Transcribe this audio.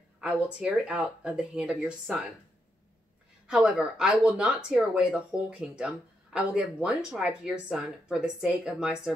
I will tear it out of the hand of your son. However, I will not tear away the whole kingdom. I will give one tribe to your son for the sake of my servant.